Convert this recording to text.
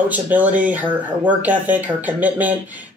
Coachability, her work ethic, her commitment.